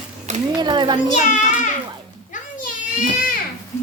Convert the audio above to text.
นี่เลยวันนี้วันพระด้วย น้ำยา